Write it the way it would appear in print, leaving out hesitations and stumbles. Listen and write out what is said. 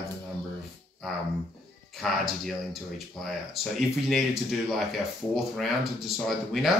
The number of cards you're dealing to each player. So if we needed to do like a fourth round to decide the winner,